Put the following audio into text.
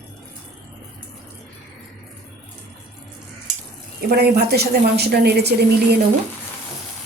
এবার আমি ভাতের সাথে মাংসটা নেড়ে চেড়ে মিলিয়ে নেব।